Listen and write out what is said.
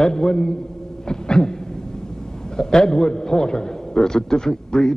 Edward Porter. There's a different breed.